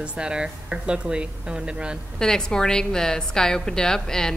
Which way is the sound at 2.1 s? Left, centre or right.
Centre.